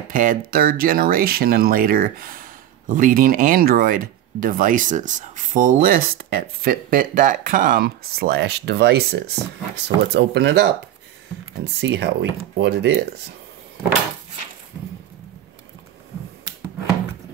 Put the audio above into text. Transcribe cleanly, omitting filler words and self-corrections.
iPad third generation and later, leading Android devices. Full list at fitbit.com/devices. So let's open it up and see what it is.